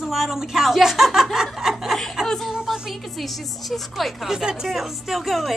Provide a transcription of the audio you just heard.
A lot on the couch. Yeah. It was a little bug, but you can see she's quite calm. Because that tail's still going.